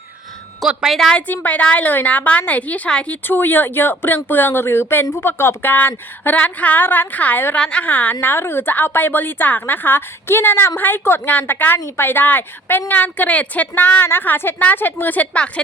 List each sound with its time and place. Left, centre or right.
0.7 s a woman's voice: centre
1.1 s a woman's voice: left
7.6 s a woman's voice: centre
7.9 s a woman's voice: left